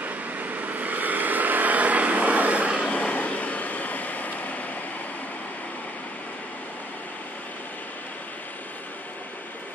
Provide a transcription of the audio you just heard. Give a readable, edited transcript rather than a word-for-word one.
(no speech)